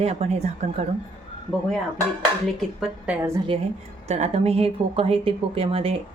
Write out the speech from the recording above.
आपण हे झाकण काढून बघूया आपली इडली कितपत तयार झाली आहे. तर आता मी हे फोक आहे ते फोक यामध्ये.